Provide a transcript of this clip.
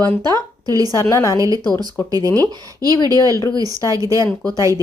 ಅಂತ ತಿಳಿಸಾರನ್ನ ನಾನಿಲ್ಲಿ ತೋರಿಸ್ಕೊಟ್ಟಿದ್ದೀನಿ. ಈ ವಿಡಿಯೋ ಎಲ್ರಿಗೂ ಇಷ್ಟ ಆಗಿದೆ ಅನ್ಕೋತಾ ಇದ್ದೀನಿ.